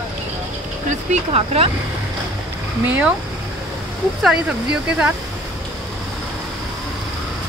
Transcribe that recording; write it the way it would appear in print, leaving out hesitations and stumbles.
Crispy khakhra, Mayo, खूब सारी सब्जियों के साथ।